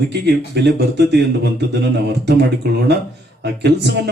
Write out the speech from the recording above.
ಬದುಕಿಗೆ ಬೆಲೆ ಬರ್ತದೆ ಎನ್ನುವಂಥದ್ದನ್ನು ನಾವು ಅರ್ಥ ಮಾಡಿಕೊಳ್ಳೋಣ. ಆ ಕೆಲಸವನ್ನು.